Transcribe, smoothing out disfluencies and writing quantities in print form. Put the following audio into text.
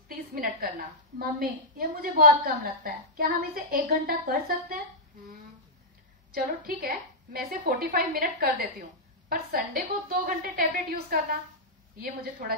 30 minute करना। Mummy, ये मुझे बहुत कम लगता है। क्या हम इसे 1 घंटा कर सकते हैं? चलो ठीक है, मैं इसे 45 मिनट कर देती हूँ, पर संडे को 2 घंटे टैबलेट यूज करना, ये मुझे थोड़ा।